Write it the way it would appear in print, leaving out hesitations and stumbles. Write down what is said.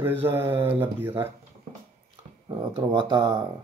Presa la birra, l'ho trovata.